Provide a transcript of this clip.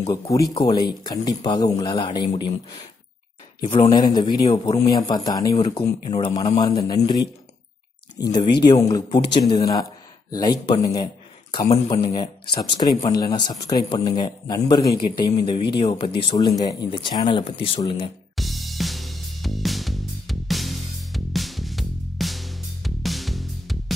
உங்கள் குறிக்கோளை கண்டிப்பாக உங்களால் அடைய முடியும். இவ்வளோ நேரம் இந்த வீடியோவை பொறுமையாக பார்த்த அனைவருக்கும் என்னோட மனமார்ந்த நன்றி. இந்த வீடியோ உங்களுக்கு பிடிச்சிருந்ததுன்னா லைக் பண்ணுங்கள், கமெண்ட் பண்ணுங்கள், சப்ஸ்கிரைப் பண்ணலைன்னா சப்ஸ்கிரைப் பண்ணுங்கள். நண்பர்கள்கிட்டையும் இந்த வீடியோவை பற்றி சொல்லுங்கள், இந்த சேனலை பற்றி சொல்லுங்கள்.